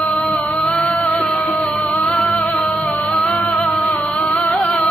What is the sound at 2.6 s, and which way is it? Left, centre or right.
Music, centre.